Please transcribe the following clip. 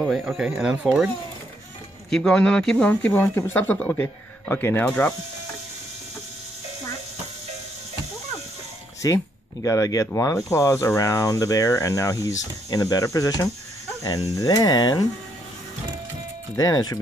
Away. Okay, and then forward. Keep going. No, no, keep going, keep going, keep stop, stop, stop. Okay. Okay, now drop. See? You got to get one of the claws around the bear, and now he's in a better position. And then it should be.